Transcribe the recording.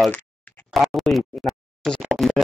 Probably not just a couple minutes.